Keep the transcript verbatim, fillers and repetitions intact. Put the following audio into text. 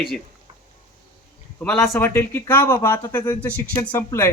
पाहिजेत. तुम्हाला असं वाटेल की का बाबा, आता तर त्यांचं शिक्षण संपलंय.